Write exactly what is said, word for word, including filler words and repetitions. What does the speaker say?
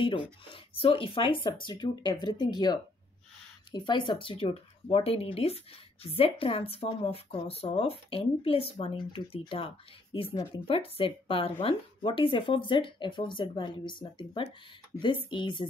Zero. So if I substitute everything here, if I substitute, what I need is Z transform of cos of n plus one into theta is nothing but z bar one. What is f of z? F of z value is nothing but this is.